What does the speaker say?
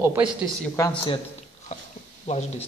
Opacities you can't see at large distance.